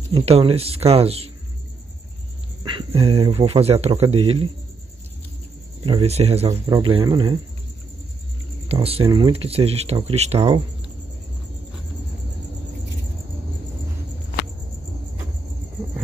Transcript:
Então, nesses casos, eu vou fazer a troca dele para ver se resolve o problema, né? Torcendo muito que seja o cristal.